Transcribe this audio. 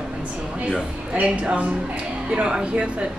And so on. Yeah. And I hear that.